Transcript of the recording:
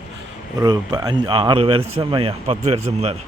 ஒரு 5-6 வருஷம், 10 வருஷம் முதல்.